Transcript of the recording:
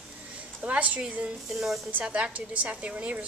The last reason the North and South acted is that they were neighbors.